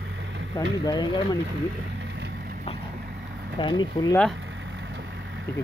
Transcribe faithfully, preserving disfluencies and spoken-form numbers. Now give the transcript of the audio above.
தண்ணி பயங்கரமாக நிற்குது. தண்ணி ஃபுல்லாக நிற்குது.